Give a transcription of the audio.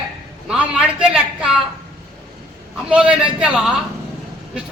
ನಾವು ಮಾಡಿದ್ದೆ ಲೆಕ್ಕ ಅಂಬೋದೇನೈತಲ್ಲ. ಇಷ್ಟು.